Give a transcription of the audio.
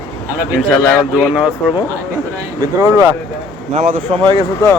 ইনশাআল্লাহ এখন জুমার নামাজ পড়বো। ভিতরে বলবা, নামাজের সময় হয়ে গেছে তো।